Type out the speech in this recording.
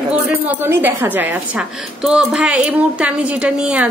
গোল্ডের মতনই দেখা যায়। আচ্ছা, তো ভাই এই মুহূর্তে আমি যেটা নিয়ে